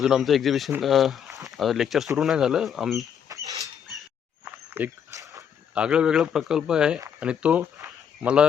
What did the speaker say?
अजून आमचं exhibition lecture सुरू नाही झालं. एक आगळं वेगळा प्रकल्प आहे आणि तो मला.